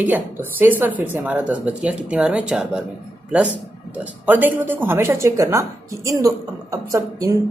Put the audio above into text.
ठीक है, तो शेषफल फिर से हमारा 10 बच गया, कितनी बार में, 4 बार में, प्लस 10। और देख लो, देखो हमेशा चेक करना कि इन दो, अब सब इन